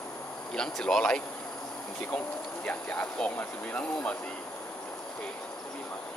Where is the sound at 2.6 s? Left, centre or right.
Centre.